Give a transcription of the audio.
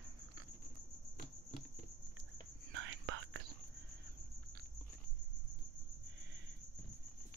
$9.